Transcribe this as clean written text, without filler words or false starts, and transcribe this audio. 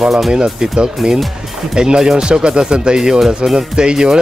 Valamin, a titok, mind. Egy nagyon sokat, azt mondta, így jó lesz. Mondom, te így jó.